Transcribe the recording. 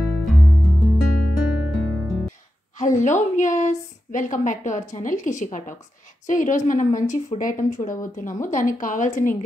Hello viewers, welcome back to our channel Kishika talks. So ఈరోజు మనం మంచి food item చూడబోతున్నాము. దానికి కావాల్సిన